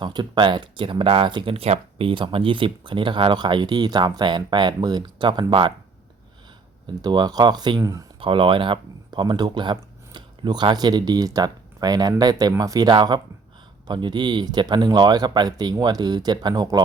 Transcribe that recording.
2.8 เกียร์ธรรมดา single cab ปี 2020 คันนี้ราคาเราขายอยู่ที่ 389,000 บาท เป็นตัวคอกซิ่งเพลาร้อยนะครับ พร้อมบรรทุกเลยครับ ลูกค้าเครดิตดีจัดไฟแนนซ์ได้เต็มมาฟรีดาวน์ครับ ผ่อนอยู่ที่ 7,100 ครับ 84 งวดหรือ 7,600